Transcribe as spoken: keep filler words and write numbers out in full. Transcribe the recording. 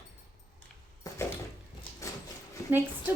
Next.